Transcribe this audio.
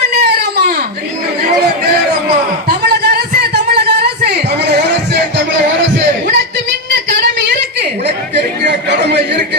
நேரமா? இன்னும் இவ்வளவு நேரமா? தமிழக அரசு, தமிழக அரசு, தமிழக அரசு, தமிழக அரசு, உனக்கு மிக்க கடமை இருக்கு. உனக்கு இருக்கிற கடமை இருக்கு.